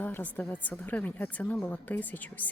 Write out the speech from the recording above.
Зараз 900 гривень, а ціна була 1000.